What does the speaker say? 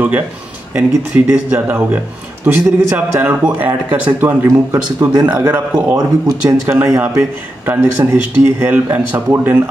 हो गया, यानी कि 3 डेज ज़्यादा हो गया। तो इसी तरीके से आप चैनल को ऐड कर सकते हो एंड रिमूव कर सकते हो। Then अगर आपको और भी कुछ चेंज करना है यहाँ पे transaction history, help and support, then।